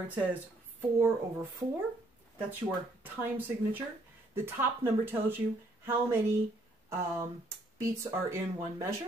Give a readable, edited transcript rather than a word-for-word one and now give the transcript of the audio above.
It says 4 over 4. That's your time signature. The top number tells you how many beats are in one measure.